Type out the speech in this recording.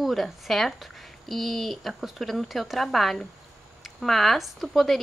Certo? E a costura no teu trabalho. Mas tu poderia